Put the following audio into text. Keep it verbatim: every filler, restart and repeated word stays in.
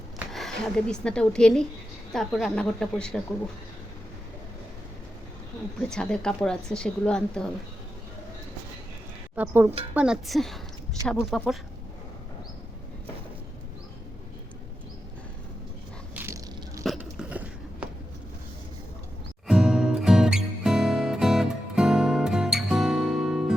আগে বিছনাটা উঠিয়ে নিই, তারপর রান্নাঘরটা পরিষ্কার করব। উপরে ছাদের কাপড় আছে, সেগুলো আনতে হবে। পাঁপড় বানাচ্ছে, সাবুর পাঁপড়।